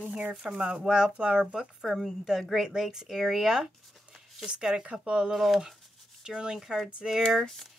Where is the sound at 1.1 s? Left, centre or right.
Right.